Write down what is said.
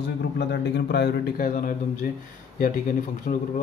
ग्रुपला त्या ठिकाणी प्रायोरिटी काय जाणार आहे तुमची? या ठिकाणी फंक्शनल ग्रुपला.